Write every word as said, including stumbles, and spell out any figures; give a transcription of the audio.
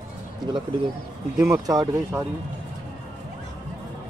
ये लकड़ी देखो, दिमक चाट गई सारी।